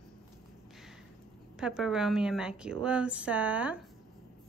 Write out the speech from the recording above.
Peperomia maculosa.